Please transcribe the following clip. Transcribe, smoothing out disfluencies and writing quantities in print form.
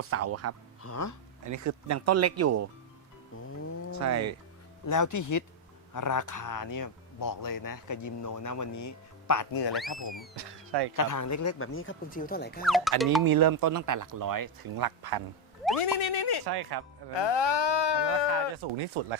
เสาครับ ฮะ อันนี้คือยังต้นเล็กอยู่ ใช่ แล้วที่ฮิตราคาเนี่ยบอกเลยนะกับยิมโนนะวันนี้ปาดเหงื่อเลยครับผม ใช่ครับ กระถางเล็ก ๆ แบบนี้ครับคุณซิวเท่าไหร่ครับ อันนี้มีเริ่มต้นตั้งแต่หลักร้อยถึงหลักพัน นี่นี่นี่นี่ ใช่ครับ เออ ราคาจะสูงที่สุดรา